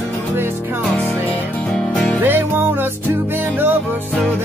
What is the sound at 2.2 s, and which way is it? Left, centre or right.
Music, right.